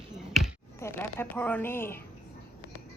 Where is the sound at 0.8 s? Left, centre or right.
Centre.